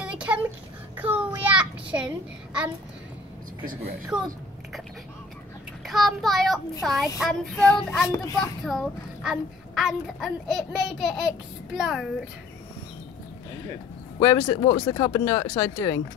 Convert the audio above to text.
The chemical reaction It's a physical reaction. Called carbon dioxide filled the bottle and it made it explode. Very good. Where was it? What was the carbon dioxide doing?